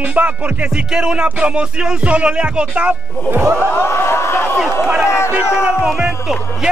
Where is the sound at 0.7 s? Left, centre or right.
Centre.